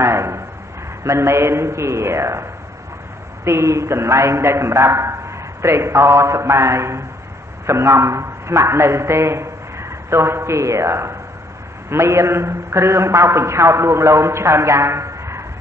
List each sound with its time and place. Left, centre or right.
0.0 s a sound: right
1.0 s a man's voice: right
3.4 s a man's voice: right